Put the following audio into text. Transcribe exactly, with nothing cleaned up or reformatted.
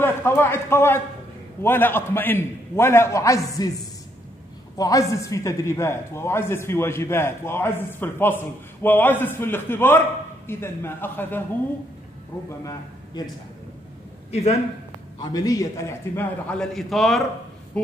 قواعد قواعد، ولا أطمئن ولا أعزز، أعزز في تدريبات وأعزز في واجبات وأعزز في الفصل وأعزز في الاختبار. إذا ما أخذه ربما ينسى. إذا عملية الاعتماد على الإطار.